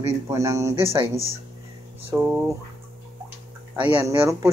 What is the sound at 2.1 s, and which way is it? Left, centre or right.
Speech, centre.